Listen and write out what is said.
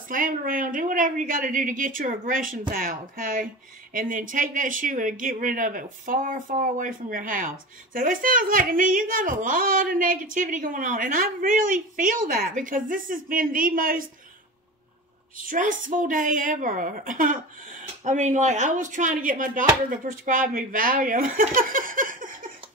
Slam it around, do whatever you got to do to get your aggressions out, okay? And then take that shoe and get rid of it far, far away from your house. So it sounds like to me you got a lot of negativity going on. And I really feel that because this has been the most stressful day ever. I mean, like, I was trying to get my doctor to prescribe me Valium.